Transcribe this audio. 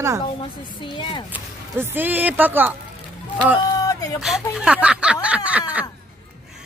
Xí bao cọ.